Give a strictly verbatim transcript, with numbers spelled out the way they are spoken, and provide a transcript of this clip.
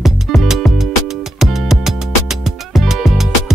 (no speech)